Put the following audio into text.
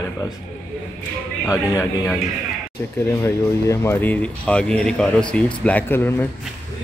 हमारे पास। आगे आगे आगे चेक करें भाई, ये हमारी आ गई Recaro seats black colour में।